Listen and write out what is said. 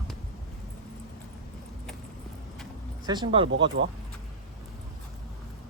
새 신발 뭐가 좋아?